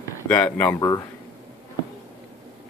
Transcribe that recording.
that number.